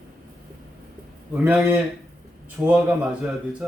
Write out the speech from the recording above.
음양의 조화가 맞아야 되죠.